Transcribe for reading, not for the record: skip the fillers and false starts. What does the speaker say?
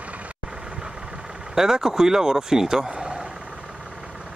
Ed ecco qui il lavoro finito.